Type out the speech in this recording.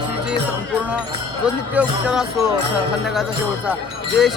जे संपूर्ण जो नित्य उपचार असतो संध्याकाळचा शेवटचा जे.